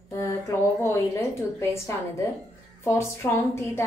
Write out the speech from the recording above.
Clove oil tooth paste ആണിത്. For strong teeth.